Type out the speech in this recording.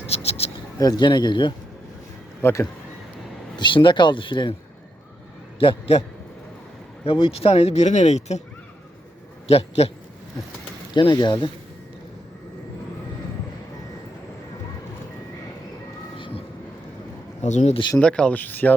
Evet, gene geliyor. Bakın. Dışında kaldı filenin. Gel gel. Ya bu iki taneydi. Biri nereye gitti? Gel gel. Gene geldi. Az önce dışında kaldı şu siyah.